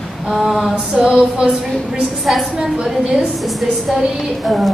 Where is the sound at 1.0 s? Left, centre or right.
Centre.